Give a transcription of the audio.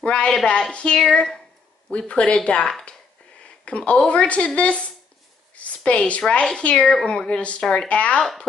Right about here, we put a dot. Come over to this space right here when we're going to start out.